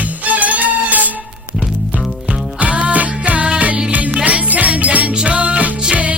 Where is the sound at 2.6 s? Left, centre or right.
Right.